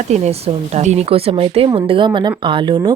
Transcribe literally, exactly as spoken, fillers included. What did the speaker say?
తినేస్తూ ఉంటారు. దీనికోసం అయితే ముందుగా మనం ఆలూను.